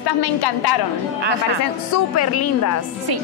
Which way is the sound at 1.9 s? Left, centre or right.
Left.